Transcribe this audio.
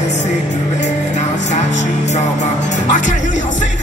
Cigarette and outside shoes all I can't hear y'all sing.